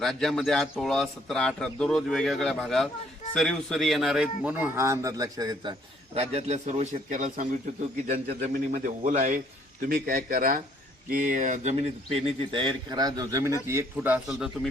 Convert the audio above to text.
राज्यामध्ये आज 16, 17, 18 दररोज वेगवेगळ्या भागात सरीव सरी येणार आहेत, म्हणून हा अंदाज लक्षात घ्यायचा. राज्यातल्या सर्व शेतकऱ्याला सांगू इच्छितो की ज्यांच्या जमिनीमध्ये ओल आहे, तुम्ही काय करा की जमिनीत पेरणीची तयारी करा. जमिनीत 1 फूट असेल तर तुम्ही.